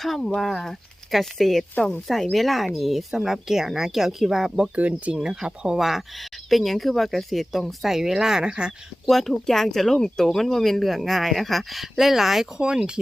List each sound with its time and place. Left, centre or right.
0.3 s speech: centre
4.7 s speech: right
5.1 s speech: centre
5.8 s speech: centre; by 8.7 s right
9.0 s speech: centre
12.5 s speech: centre